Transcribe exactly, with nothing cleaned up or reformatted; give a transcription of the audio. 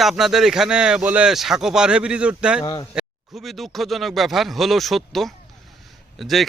আপনাদের এখানে বলে সাঁকো পার হয়ে ব্রিজ উঠতে হয়। খুবই দুঃখজনক ব্যাপার হলো সত্য যে।